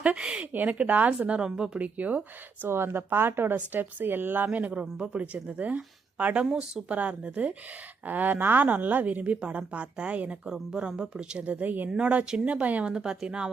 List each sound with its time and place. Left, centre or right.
0.0 s a woman's voice: right
1.4 s speech: centre
2.0 s a woman's voice: right
2.6 s a woman's voice: right
4.4 s speech: right
6.4 s a woman's voice: centre
10.4 s speech: centre
11.4 s a woman's voice: right
11.9 s speech: centre
12.9 s speech: centre